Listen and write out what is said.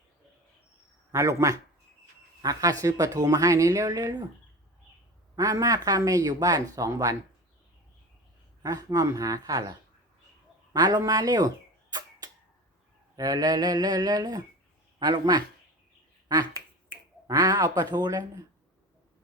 มาลูกมา หาข้าซื้อปลาทูมาให้นี่เร็วเร็วเร็ว มามาข้าไม่อยู่บ้าน2 วัน ฮะง่อมหาข้าเหรอ มาลงมาเร็ว เร็วเร็วเร็วเร็วเร็วเร็ว มาลูกมา มา มาเอาปลาทูแล้วนะ